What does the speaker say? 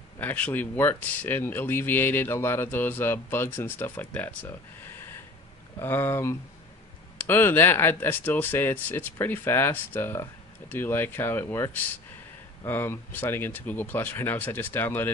Actually worked and alleviated a lot of those bugs and stuff like that. So other than that, I still say it's pretty fast. I do like how it works. Signing into Google Plus right now because I just downloaded.